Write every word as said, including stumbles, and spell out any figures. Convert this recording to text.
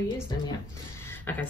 Used them yet. Okay.